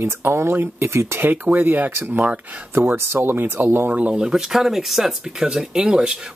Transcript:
Means only. If you take away the accent mark, the word solo means alone or lonely, which kind of makes sense because in English,